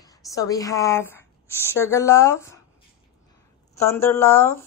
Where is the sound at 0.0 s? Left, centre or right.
Centre.